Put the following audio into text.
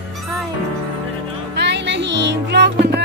हाय हाय नहीं, ब्लॉग बन रहा।